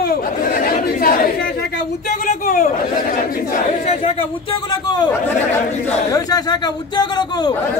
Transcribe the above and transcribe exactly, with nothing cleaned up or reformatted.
వ్యవసాయ శాఖ ఉద్యోగులకు, వ్యవసాయ శాఖ ఉద్యోగులకు, వ్యవసాయ శాఖ ఉద్యోగులకు.